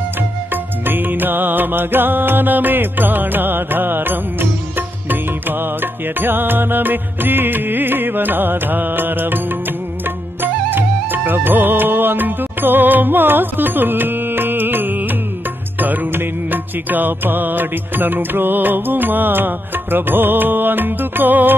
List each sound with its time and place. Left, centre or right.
0.5 s music: right